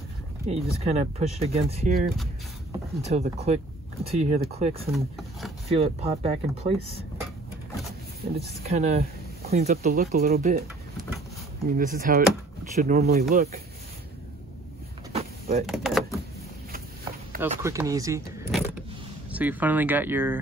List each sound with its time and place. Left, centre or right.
0.5 s speech: centre
3.0 s speech: centre
4.9 s speech: centre
5.7 s speech: centre
8.6 s speech: centre
15.1 s vehicle: centre
15.6 s speech: centre
17.4 s speech: centre